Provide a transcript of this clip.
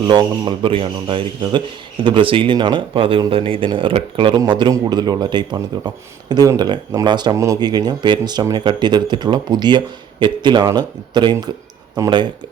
Longan മൾബറിയാണ് ഉണ്ടായിരിക്കുന്നത്. ഇത് ബ്രസീലിയനാണ്. അപ്പോൾ അതുകൊണ്ട് തന്നെ ഇതിന് റെഡ് കളറും മധുരം കൂടുതലുള്ള ടൈപ്പാണ് ഇത് കേട്ടോ. ഇത് കണ്ടല്ലേ, നമ്മൾ ആ സ്റ്റമ്മ് നോക്കിക്കഴിഞ്ഞാൽ പേരന്റ് സ്റ്റമ്മിനെ കട്ട് ചെയ്തെടുത്തിട്ടുള്ള പുതിയ എത്തിലാണ് ഇത്രയും നമ്മുടെ